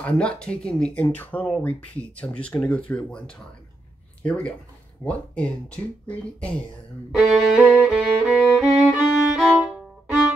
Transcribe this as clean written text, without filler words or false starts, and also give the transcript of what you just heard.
I'm not taking the internal repeats. I'm just going to go through it one time. Here we go. 1 and 2, ready, and.